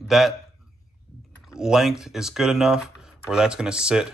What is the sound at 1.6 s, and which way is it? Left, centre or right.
Speech, centre.